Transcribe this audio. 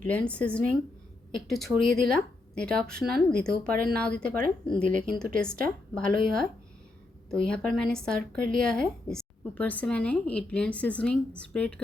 Italian seasoning একটু ছড়িয়ে দিলাম, এটা অপশনাল, দিতেও পারেন নাও দিতে পারেন, দিলে কিন্তু টেস্টটা ভালোই হয়। तो यहाँ पर मैंने सर्व कर लिया है। ऊपर से मैंने Italian seasoning spread.